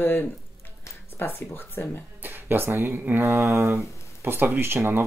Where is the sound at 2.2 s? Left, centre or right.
Right.